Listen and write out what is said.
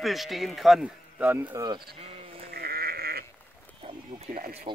Stehen kann, dann haben die auch keine Angst vor.